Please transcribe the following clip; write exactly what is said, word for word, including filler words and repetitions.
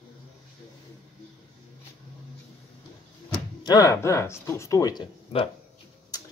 А, да, стойте, да.